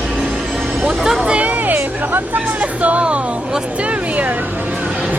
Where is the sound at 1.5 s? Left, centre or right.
Right.